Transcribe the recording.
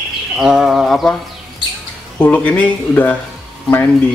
Huluk ini udah main di